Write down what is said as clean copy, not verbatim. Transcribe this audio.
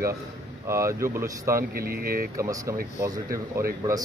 जो बलूचिस्तान के लिए कम अज़ कम एक पॉजिटिव और एक बड़ा।